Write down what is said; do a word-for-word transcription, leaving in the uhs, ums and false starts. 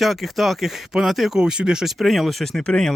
Всяких таких понатикував сюди, щось прийняло, щось не прийняло.